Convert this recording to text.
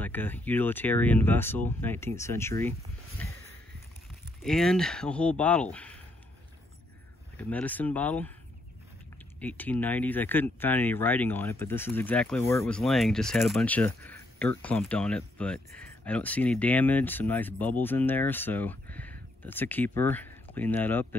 Like a utilitarian vessel, 19th century. And a whole bottle, like a medicine bottle, 1890s. I couldn't find any writing on it, but this is exactly where it was laying. Just had a bunch of dirt clumped on it, but I don't see any damage, some nice bubbles in there, so that's a keeper. Clean that up.